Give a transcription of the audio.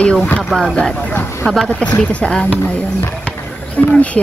Yung habagat. Habagat kasi dito sa amin ngayon. Ayan siya.